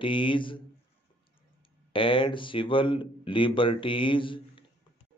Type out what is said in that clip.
And civil liberties.